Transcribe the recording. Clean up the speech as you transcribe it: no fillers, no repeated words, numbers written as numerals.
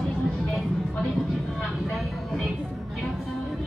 です。お出口は左側です。開くドアに。